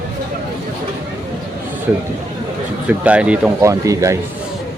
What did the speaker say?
Sug tayo dito ng konti, guys.